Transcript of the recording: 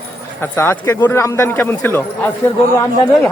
আচ্ছা, আজকে গরুর আমদানি কেমন ছিল? আজকের গরুর আমদানি।